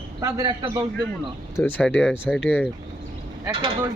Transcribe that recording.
তাদের একটা দোষ দেবো না। তুই সাইডে আয়, সাইডে আয়। একটা দোষ।